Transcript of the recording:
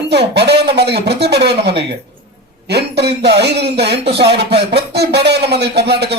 ಒಂದು ಬಡವನ ಮನೆಗೆ, ಪ್ರತಿ ಬಡವನ ಮನೆಗೆ 5ರಿಂದ 8 ಸಾವಿರ ರೂಪಾಯಿ ಪ್ರತಿ ಬಡವನ ಮನೆಗೆ ಕರ್ನಾಟಕದ.